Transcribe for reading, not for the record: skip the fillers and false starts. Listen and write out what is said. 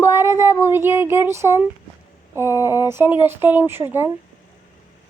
Bu arada bu videoyu görürsen seni göstereyim şuradan.